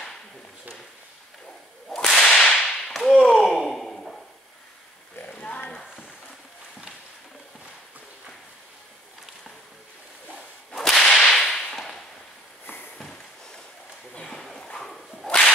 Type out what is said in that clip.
Oh! Yeah, it was. Nice.